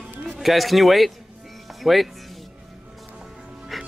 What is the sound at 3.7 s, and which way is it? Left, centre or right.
Music, centre.